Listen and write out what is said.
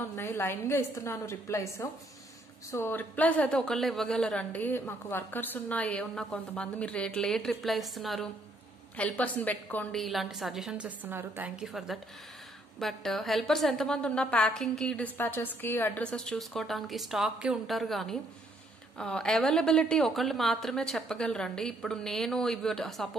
ఉన్నాయి, లైన్గా ఇస్తున్నాను replies. So replies అయితే ఒకళ్ళే ఇవ్వగలరండి. మాకు వర్కర్స్ ఉన్నా ఏ ఉన్నా కొంతమంది మీరు లేట్ రిప్లై ఇస్తున్నారు, హెల్పర్స్ని పెట్టుకోండి ఇలాంటి సజెషన్స్ ఇస్తున్నారు. Thank you for that. But helpers ఎంతమంది ఉన్నా ప్యాకింగ్కి, డిస్పాచెస్కి, అడ్రసెస్ చూసుకోవటానికి, స్టాక్కి ఉంటారు. కానీ అవైలబిలిటీ ఒకళ్ళు మాత్రమే చెప్పగలరండి. ఇప్పుడు నేను ఇవి సపోజ్.